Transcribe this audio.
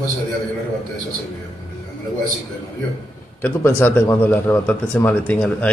Fue ese día que yo le arrebaté eso a ese viejo, en verdad. No le voy a decir que no yo. ¿Qué tú pensaste cuando le arrebataste ese maletín?